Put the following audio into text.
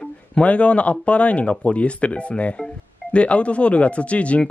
前側のアッパーライニングがポリエステルですね。で、アウトソールが土、人